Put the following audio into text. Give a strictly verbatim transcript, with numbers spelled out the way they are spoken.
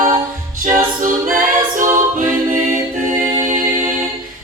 Часу не зупинити.